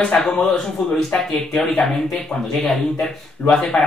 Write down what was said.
Está cómodo, es un futbolista que teóricamente cuando llegue al Inter lo hace para